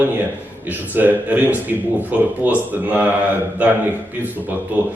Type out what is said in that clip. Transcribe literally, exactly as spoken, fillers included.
І що це римський був форпост на дальніх підступах, то.